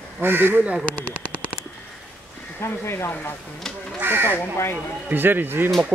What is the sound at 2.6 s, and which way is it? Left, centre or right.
Speech, left.